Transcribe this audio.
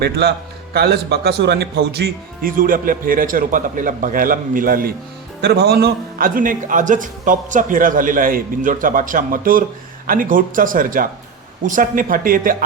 भेटला. कालच बकासूर आणि फौजी ही जोडी आपल्या फेऱ्याच्या रूपात आपल्याला बघायला मिळाली. तर भावांनो, अजून एक आजच टॉपचा फेरा झालेला आहे. बिंजोडचा बादशाह मथुर आणि घोटचा सर्जा उसाटणे फाटी येथे.